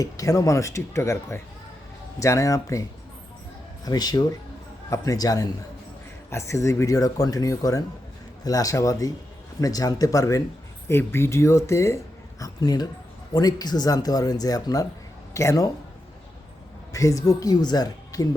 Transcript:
কেন মানুষ টিকটকার কয় জানেন আপনি? আমি শিওর আপনি জানেন না। আজকে যদি ভিডিওটা কন্টিনিউ করেন তাহলে আশাবাদী আপনি জানতে পারবেন। এই ভিডিওতে আপনি অনেক কিছু জানতে পারবেন যে আপনার কেন ফেসবুক ইউজার কিংবা।